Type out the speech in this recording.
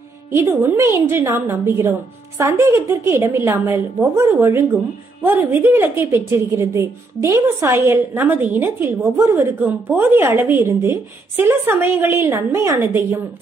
இது உண்மை என்று நாம் நம்புகிறோம். சந்தேகத்திற்கு இடமில்லாமல் ஒவ்வொரு ஒழுங்கும் ஒரு விதிவிலக்கை பெற்றிருக்கிறது. தேவ சாயல் நமது இனத்தில் ஒவ்வொருவருக்கும் போதிய அளவு இருந்து சில சமயங்களில் நன்மையானதையும்